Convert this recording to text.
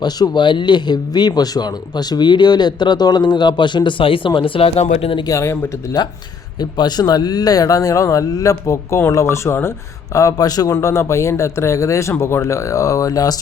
പശു വലിയ ഹെവി പശുവാണ്. പശു വീഡിയോയിൽ എത്രത്തോളം നിങ്ങൾക്ക് ആ പശുവിന്റെ സൈസ് മനസ്സിലാക്കാൻ പറ്റുമെന്ന് എനിക്ക് അറിയാൻ പറ്റത്തില്ല. ഈ പശു നല്ല ഇടനീളം നല്ല പൊക്കമുള്ള പശുവാണ്. ആ പശു കൊണ്ടുവന്ന പയ്യന്റെ അത്ര ഏകദേശം പൊക്കമുണ്ടല്ലോ. ലാസ്റ്റ്.